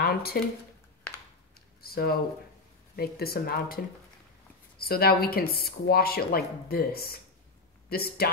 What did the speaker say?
Mountain. So make this a mountain so that we can squash it like this. This.